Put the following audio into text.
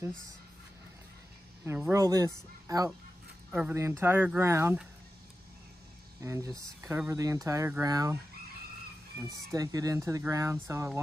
And roll this out over the entire ground and just cover the entire ground and stake it into the ground so it